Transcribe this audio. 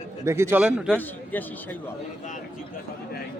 দেখি চলেন ওটা। দেশি সাইওয়াল।